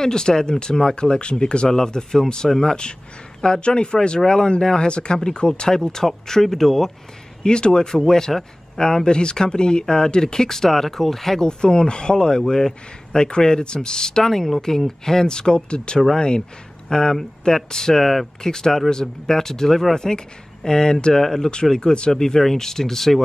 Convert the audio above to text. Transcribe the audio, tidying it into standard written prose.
And just add them to my collection because I love the film so much. Johnny Fraser Allen now has a company called Tabletop Troubadour. He used to work for Weta, but his company did a Kickstarter called Hagglethorn Hollow, where they created some stunning looking hand-sculpted terrain. That Kickstarter is about to deliver, I think, and it looks really good, so it'll be very interesting to see what